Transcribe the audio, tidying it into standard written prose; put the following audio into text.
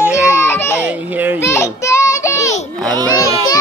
Hear you. They hear you. Big Daddy. I love.